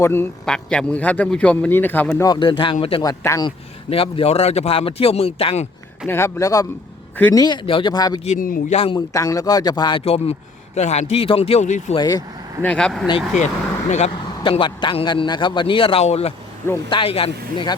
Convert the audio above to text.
คนปากแจ่มครับท่านผู้ชมวันนี้นะครับวันนอกเดินทางมาจังหวัดตรังนะครับ เดี๋ยวเราจะพามาเที่ยวเมืองตรังนะครับ แล้วก็คืนนี้เดี๋ยวจะพาไปกินหมูย่างเมืองตรัง แล้วก็จะพาชมสถานที่ท่องเที่ยวสวยๆนะครับ ในเขตนะครับจังหวัดตรังกันนะครับ วันนี้เรา ลงใต้กันนะครับ